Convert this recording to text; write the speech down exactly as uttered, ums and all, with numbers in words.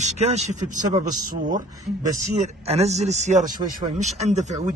مش كاشف بسبب السور، بصير انزل السيارة شوي شوي، مش اندفع.